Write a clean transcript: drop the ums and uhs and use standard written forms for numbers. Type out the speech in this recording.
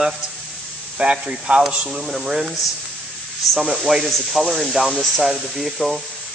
Left, factory polished aluminum rims. Summit white is the color, and down this side of the vehicle,